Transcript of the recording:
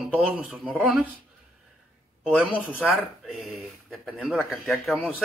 Todos nuestros morrones. Podemos usar, dependiendo de la cantidad que vamos a hacer.